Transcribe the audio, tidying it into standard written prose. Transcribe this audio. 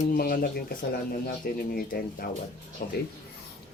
Mga naging kasalanan natin, humingi tayong tawad. Okay?